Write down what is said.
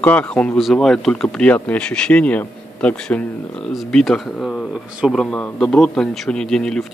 Руках он вызывает только приятные ощущения. Так все сбито, собрано добротно, ничего нигде не люфтит.